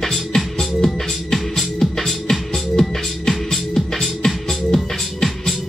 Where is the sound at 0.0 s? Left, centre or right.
Centre.